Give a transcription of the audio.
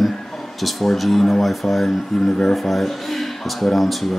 Just 4G, no Wi-Fi, and even to verify it. Let's go down to